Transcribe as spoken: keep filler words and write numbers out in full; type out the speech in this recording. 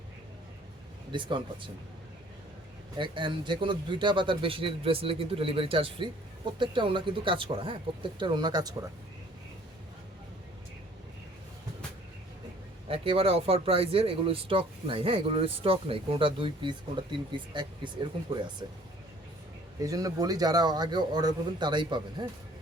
Discount পাচ্ছেন। And যে কোনো দুইটা বা তার বেশি ড্রেস নিলে কিন্তু delivery charge free. প্রত্যেকটা ওড়না কিন্তু কাজ করা, হ্যাঁ, প্রত্যেকটা ওড়না কাজ করা। একেবারে অফার প্রাইজের। এগুলো স্টক নাই, হ্যাঁ, এগুলোর স্টক নাই। কোনোটা দুই পিস, কোনোটা তিন পিস, এক পিস এরকম করে আছে। এই জন্য বলি, যারা আগে অর্ডার করবেন তারাই পাবেন, হ্যাঁ।